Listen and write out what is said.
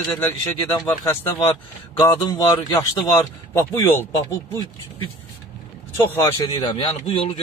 Gedəcəklər, işə gedən var, xəstə var, qadın var, yaşlı var. Bax bu yol, bax bu çox xahiş edirəm. Yəni bu yolu.